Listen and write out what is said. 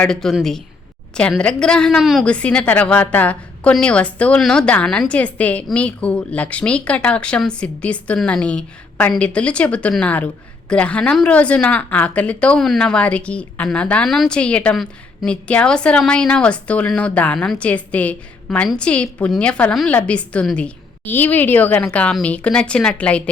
అడుతుంది. చంద్రగ్రహణం ముగిసిన తర్వాత కొన్ని వస్తువులను దానం చేస్తే మీకు లక్ష్మీ కటాక్షం సిద్ధిస్తుందని పండితులు చెబుతున్నారు. గ్రహణం రోజున ఆకలితో ఉన్నవారికి అన్నదానం చెయ్యటం, నిత్యావసరమైన వస్తువులను దానం చేస్తే మంచి పుణ్యఫలం లభిస్తుంది. ఈ వీడియో గనక మీకు నచ్చినట్లయితే.